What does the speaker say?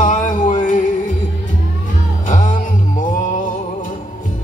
Highway and more.